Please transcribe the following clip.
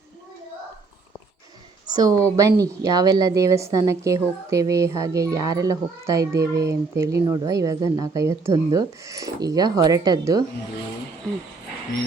So ಬನ್ನಿ, ಯಾವೆಲ್ಲ ದೇವಸ್ಥಾನಕ್ಕೆ ಹೋಗ್ತೇವೆ, ಹಾಗೆ ಯಾರೆಲ್ಲ ಹೋಗ್ತಾ ಇದ್ದೇವೆ ಅಂತೇಳಿ ನೋಡುವ. ಇವಾಗ 4:51, ಈಗ ಹೊರಟದ್ದು.